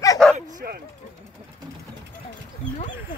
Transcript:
Action.